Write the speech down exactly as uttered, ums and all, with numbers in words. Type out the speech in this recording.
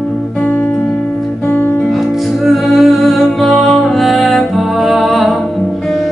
集まれば。